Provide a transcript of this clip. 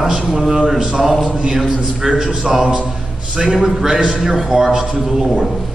Admonishing one another in psalms and hymns and spiritual songs, singing with grace in your hearts to the Lord.